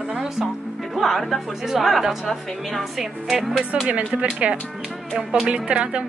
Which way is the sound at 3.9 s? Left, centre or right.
Right.